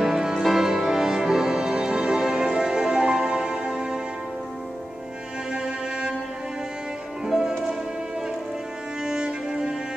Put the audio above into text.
(no speech)